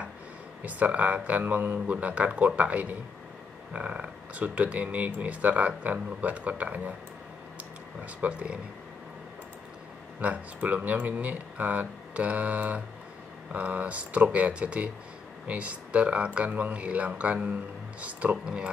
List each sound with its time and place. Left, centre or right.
0.7 s speech: right
1.9 s speech: right
8.0 s speech: right
10.2 s speech: right